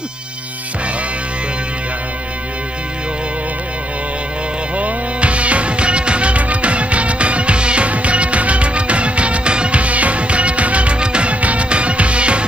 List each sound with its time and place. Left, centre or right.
4.7 s music: right